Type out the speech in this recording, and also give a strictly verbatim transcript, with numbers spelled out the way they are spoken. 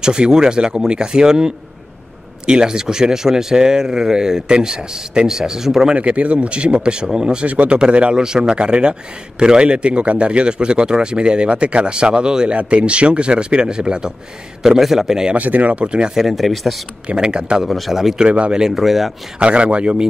Ocho figuras de la comunicación y las discusiones suelen ser eh, tensas, tensas. Es un programa en el que pierdo muchísimo peso. No sé si cuánto perderá Alonso en una carrera, pero ahí le tengo que andar yo después de cuatro horas y media de debate cada sábado de la tensión que se respira en ese plato. Pero merece la pena y además he tenido la oportunidad de hacer entrevistas que me han encantado. Bueno, o sea, David Trueba, Belén Rueda, al Gran Wyoming.